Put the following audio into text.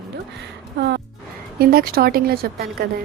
ఇందాక స్టార్టింగ్లో చెప్పాను కదండి.